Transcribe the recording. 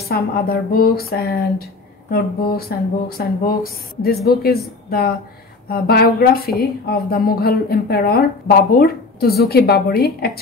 Some other books and notebooks and books and books. This book is the biography of the Mughal Emperor Babur, Tuzuki Baburi.